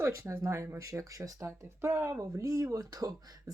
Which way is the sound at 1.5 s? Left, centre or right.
Right.